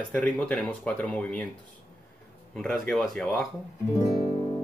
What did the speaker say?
Este ritmo tenemos cuatro movimientos. Un rasgueo hacia abajo.